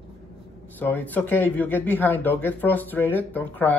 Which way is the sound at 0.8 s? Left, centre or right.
Centre.